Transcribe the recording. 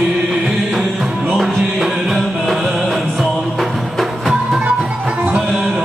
Rojê Remezan.